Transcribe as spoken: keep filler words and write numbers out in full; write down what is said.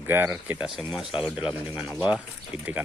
Agar kita semua selalu dalam lindungan Allah, diberikan.